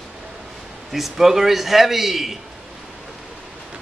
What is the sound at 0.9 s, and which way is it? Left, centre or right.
Speech, centre.